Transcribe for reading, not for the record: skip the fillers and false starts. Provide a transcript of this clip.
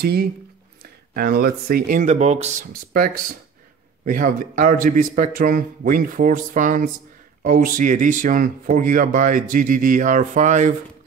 And let's see in the box specs. We have the RGB spectrum, WindForce fans, OC edition, 4 GB GDDR5.